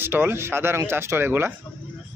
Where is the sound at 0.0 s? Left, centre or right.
Right.